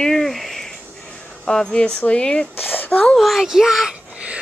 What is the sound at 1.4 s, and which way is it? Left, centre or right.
Speech, centre.